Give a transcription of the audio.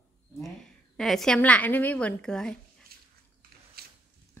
Đấy. Để xem lại nó mới buồn cười.